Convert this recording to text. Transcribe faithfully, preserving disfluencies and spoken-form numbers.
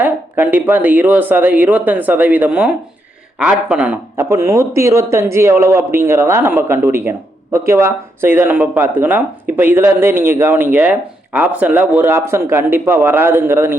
கண்டிப்பாக இந்த இருபது சத இருபத்தஞ்சு சதவீதமும் ஆட் பண்ணணும். அப்போ நூற்றி இருபத்தஞ்சி எவ்வளவு அப்படிங்கிறதான் நம்ம கண்டுபிடிக்கணும். ஓகேவா? ஸோ இதை நம்ம பார்த்துக்கணும். இப்போ இதுலேருந்தே நீங்கள் கவனிங்க, ஆப்ஷனில் ஒரு ஆப்ஷன் கண்டிப்பாக வராதுங்கிறத நீங்கள்.